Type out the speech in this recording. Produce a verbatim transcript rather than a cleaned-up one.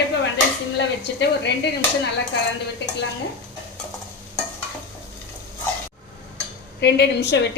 இப்போ வந்து சிம்மில் வச்சுட்டு ஒரு ரெண்டு நிமிஷம் நல்லா கலந்து விட்டுக்கலாங்க. ரெண்டு நிமிஷம் விட்டு.